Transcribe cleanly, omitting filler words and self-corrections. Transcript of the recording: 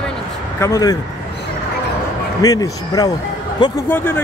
Minić. Kamo da vidim? Minić, bravo. Koliko godina